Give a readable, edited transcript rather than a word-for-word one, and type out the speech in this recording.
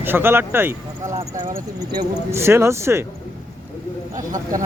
সকাল 8টায়। সকাল 8টায় এবারে মিটে। সেল হচ্ছে?